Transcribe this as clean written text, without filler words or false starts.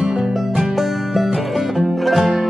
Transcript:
(no speech)